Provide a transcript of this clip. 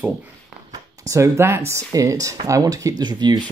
So that's it. I want to keep this review